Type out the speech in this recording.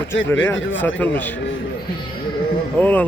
Liraya satılmış. Oğlan.